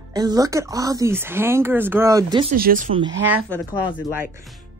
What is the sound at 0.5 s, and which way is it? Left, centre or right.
Speech, right.